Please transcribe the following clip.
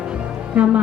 Kama.